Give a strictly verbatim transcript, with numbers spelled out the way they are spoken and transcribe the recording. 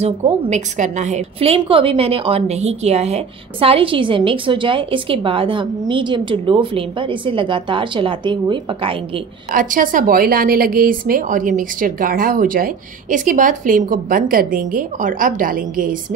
को मिक्स करना है। फ्लेम को अभी मैंने ऑन नहीं किया है। सारी चीज़ें मिक्स हो जाए इसके बाद हम medium to low flame पर इसे लगातार चलाते हुए पकाएंगे। अच्छा सा बॉईल आने लगे इसमें और ये मिक्सचर गाढ़ा हो जाए, इसके बाद फ्लेम को बंद कर देंगे और अब डालेंगे इसमें।